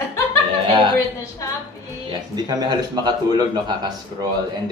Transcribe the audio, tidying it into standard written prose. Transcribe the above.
Favorite na Shopee. Yes, hindi kami halos makatulog, no, kaka-scroll. And